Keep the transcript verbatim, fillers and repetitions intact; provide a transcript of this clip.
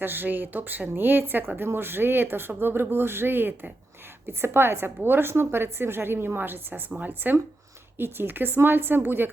Жито, пшениця, кладемо жито, щоб добре було жити. Підсипається борошно, перед цим жарівню мажеться смальцем. І тільки смальцем, будь-яка.